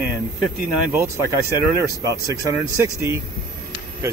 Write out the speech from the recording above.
And 59 volts, like I said earlier, it's about 660. Because